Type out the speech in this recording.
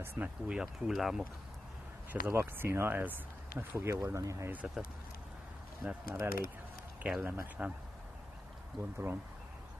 Lesznek újabb hullámok, és ez a vakcina, ez meg fogja oldani a helyzetet, mert már elég kellemetlen, gondolom.